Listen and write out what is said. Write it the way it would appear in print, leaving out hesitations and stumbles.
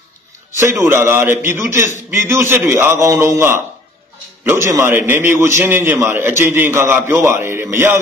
စိတ်တူတာကတဲ့ပြည်သူစစ်တွေအားကောင်းတုန်းကလှုပ်ချင်ပါတယ်နေမြေကိုရှင်းလင်းချင်ပါတယ်အချိန်ချင်းခါခါပြောပါတယ်တဲ့မရ။